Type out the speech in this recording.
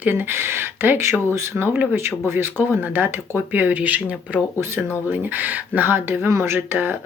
Дитини. Та якщо ви усиновлювач, обов'язково надати копію рішення про усиновлення. Нагадую, ви можете